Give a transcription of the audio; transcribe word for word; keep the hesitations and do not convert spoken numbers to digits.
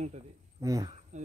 ఉంటుంది.